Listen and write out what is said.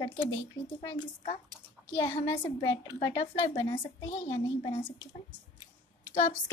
करके देख रही थी फ्रेंड्स इसका कि हम ऐसे बटरफ्लाई बना सकते हैं या नहीं बना सकते फ्रेंड्स। तो आप।